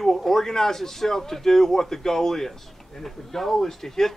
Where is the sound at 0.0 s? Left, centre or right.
Centre.